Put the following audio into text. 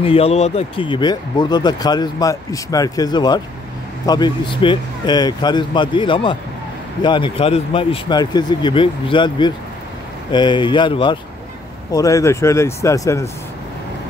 Yalova'daki gibi burada da Karizma İş Merkezi var. Tabi ismi Karizma değil ama yani Karizma İş Merkezi gibi güzel bir yer var. Orayı da şöyle isterseniz.